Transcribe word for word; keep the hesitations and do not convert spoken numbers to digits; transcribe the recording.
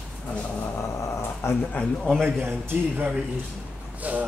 uh, and, and omega and t very easily. Uh,